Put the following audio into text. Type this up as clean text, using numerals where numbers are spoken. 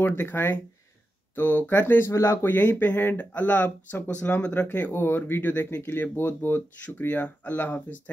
दिखाएं। तो करते हैं इस व्लॉग को यहीं पे एंड। अल्लाह आप सबको सलामत रखें और वीडियो देखने के लिए बहुत बहुत शुक्रिया। अल्लाह हाफिज़।